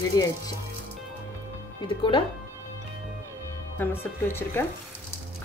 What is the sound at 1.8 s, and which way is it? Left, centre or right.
Speech, centre.